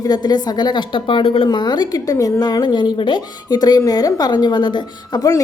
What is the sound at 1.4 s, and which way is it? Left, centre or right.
Speech, left.